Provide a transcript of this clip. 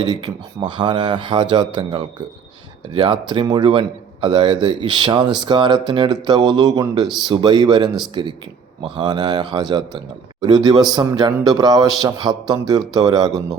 ായിരിക്കും മഹാനായ ഹാജാത്തങ്ങൾക്ക്. രാത്രി മുഴുവൻ, അതായത് ഇശാ നിസ്കാരത്തിനെടുത്ത ഒളു കൊണ്ട് സുബൈ വരെ നിസ്കരിക്കും മഹാനായ ഹാജാത്തങ്ങൾ. ഒരു ദിവസം 2 പ്രാവശ്യം ഹത്തം തീർത്തവരാകുന്നു.